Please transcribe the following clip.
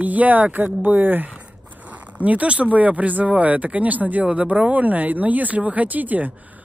Я как бы не то чтобы я призываю, это, конечно, дело добровольное, но если вы хотите,